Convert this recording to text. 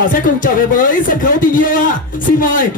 Sẽ cùng trở về với sân khấu tình yêu ạ. Xin mời.